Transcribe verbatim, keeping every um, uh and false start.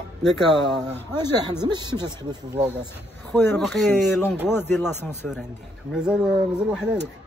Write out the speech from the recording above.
ياك اجي حمزة، ماشي الشمس اصاحبي في ال vlog اصاحبي. خويا راه باقي l'angoisse ديال l'ascenseur عندي. مازال مازال وحلالك.